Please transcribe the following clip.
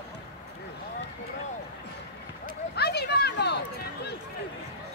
Ajde Ivano!